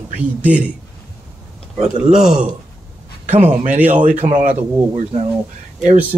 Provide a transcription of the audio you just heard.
P. Diddy, Brother Love. Come on, man. They always coming all out the woodworks now. Ever since.